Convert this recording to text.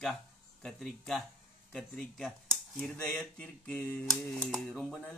கத்திரிக்காய் கத்திரிக்காய் இருதயத்திற்கு ரொம்ப நல்ல.